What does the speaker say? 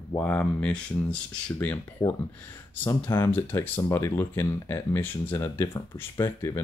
Why missions should be important. Sometimes it takes somebody looking at missions in a different perspective.